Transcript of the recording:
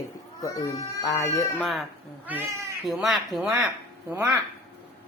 ตัวอื่นปลาเยอะมาก หิวมากหิวมากหิวมาก